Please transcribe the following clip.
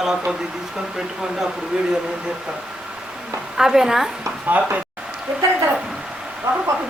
అలా కొద్దిగా తీసుకొని పెట్టుకోండి, అప్పుడు వీడియో నేను తీస్తాను. ఆపేనా? ఆపే. ఇద్దరిద్దరు ఒకరికొకరు.